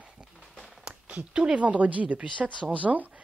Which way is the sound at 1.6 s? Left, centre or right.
Right.